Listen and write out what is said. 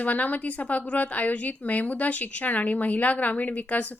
वनामती सभागृहात आयोजित मेहमुदा शिक्षण आणि महिला ग्रामीण विकास.